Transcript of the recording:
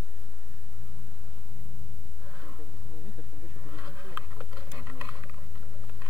Чим там сильнее ветер, тем больше переднее тело.